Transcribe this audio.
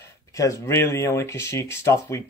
Because really the only Kashyyyk stuff we